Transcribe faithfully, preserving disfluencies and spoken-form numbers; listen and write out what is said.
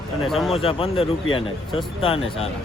અને સમોસા પંદર રૂપિયાના જ, સસ્તા ને સારા.